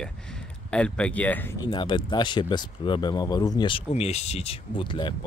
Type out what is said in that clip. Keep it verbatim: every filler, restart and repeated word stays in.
L P G i nawet da się bezproblemowo również umieścić butlę po